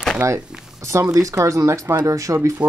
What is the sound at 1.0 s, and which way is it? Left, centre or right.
Speech, right.